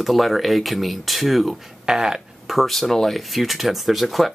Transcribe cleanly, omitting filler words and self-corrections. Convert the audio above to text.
The letter A can mean to, at, personal A, future tense. There's a clip.